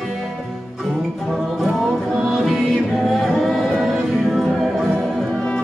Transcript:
O come, O come, Emmanuel.